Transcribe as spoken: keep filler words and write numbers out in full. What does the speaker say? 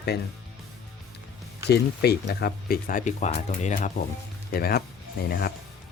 เป็น ชิ้นปีกนะครับ ปีกซ้ายปีกขวาตรงนี้นะครับผมเห็นไหมครับนี่นะครับ